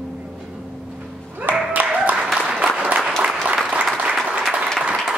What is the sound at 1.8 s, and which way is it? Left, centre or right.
Applause, right.